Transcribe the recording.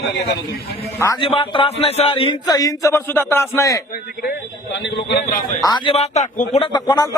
अजिबात त्रास नाही सर, इंच इंचभर सुद्धा त्रास नाही. तिकडे स्थानिक लोकांना त्रास आहे. अजिबात कुठं कोणाला.